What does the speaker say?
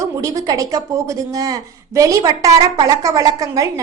முடிவு கிடைக்க போகுதுங்க. வெளி வட்டார பழக்க வழக்கங்கள்.